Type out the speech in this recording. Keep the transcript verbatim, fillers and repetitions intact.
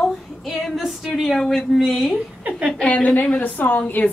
In the studio with me, and the name of the song is.